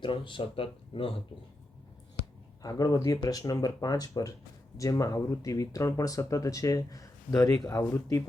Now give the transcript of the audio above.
વિતરણ સતત ન હતું. આગળ વધીએ પ્રશ્ન નંબર 5 પર, જેમાં આવૃત્તિ વિતરણ પણ સતત છે. દરેક આવૃત્તિ.